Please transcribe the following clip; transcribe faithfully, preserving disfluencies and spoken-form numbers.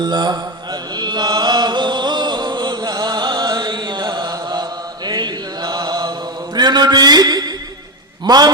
প্রিয় নবী মা।